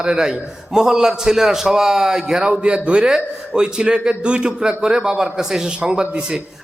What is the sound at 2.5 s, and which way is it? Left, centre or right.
A man's voice, right.